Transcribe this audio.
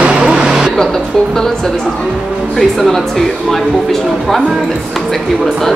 We've got the pore filler, so this is pretty similar to my POREfessional primer. That's exactly what it does.